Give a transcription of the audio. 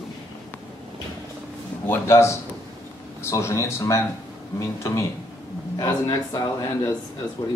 What does Solzhenitsyn mean to me? As an exile and as what he